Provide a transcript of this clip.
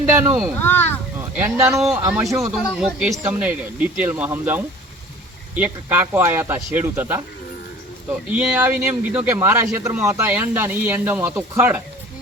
એંડાનું. એંડાનું આમાં શું હતું, હું કેસ તમને ડિટેલમાં સમજાવું. એક કાકો આયા હતા, ખેડૂત હતા. તો એ આવીને એમ કીધું કે મારા ક્ષેત્રમાં હતા એંડા ને એ એંડામાં હતું ખડ.